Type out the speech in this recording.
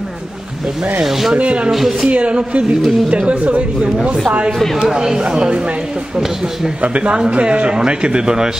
Per me è un Non erano così, erano più dipinte. Questo vedi che è un mosaico a pavimento. Proprio. Vabbè, ma anche non è che debbano essere.